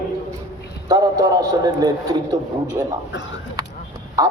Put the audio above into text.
তারা আসলে নেতৃত্ব বুঝে না।